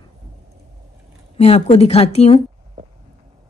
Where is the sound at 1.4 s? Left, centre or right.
Left.